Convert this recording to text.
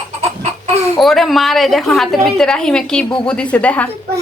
ওরে মারে, দেখো হাতের ভিতরে রাহিমে কি বুবু দিছে দেখা।